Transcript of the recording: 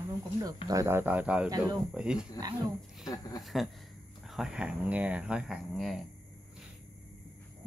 Luôn cũng được. Trời trời trời trời, được luôn. Bán luôn. Hối hận nghe, hối hận nghe.